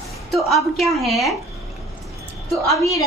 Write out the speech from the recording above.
तो अब क्या है, तो अब ये।